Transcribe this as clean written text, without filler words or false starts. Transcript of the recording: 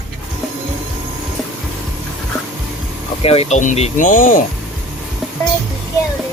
เอาแก้วไอ้ตรงดิโง่ ไม่กี่แก้วเลย